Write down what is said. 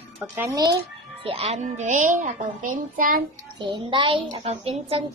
Pagkani, si Andre, akong pinsan, si Inday, akong pinsan.